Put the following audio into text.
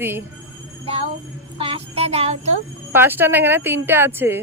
দাও পাঁচটা দাও তো। পাঁচটা না, এখানে তিনটে আছে।